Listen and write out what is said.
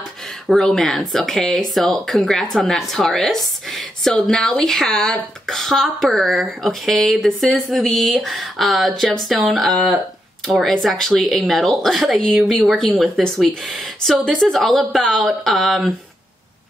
Romance, okay? So congrats on that, Taurus. So now we have copper, okay? This is the gemstone, or it's actually a metal that you'll be working with this week. So this is all about